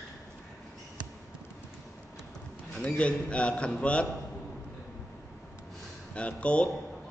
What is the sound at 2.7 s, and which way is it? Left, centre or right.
A man's voice, centre.